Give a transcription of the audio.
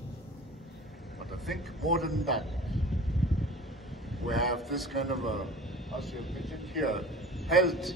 But I think more than that, we have this kind of a, as you have mentioned here, health.